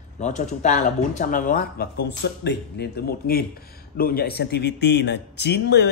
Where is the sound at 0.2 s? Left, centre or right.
Left.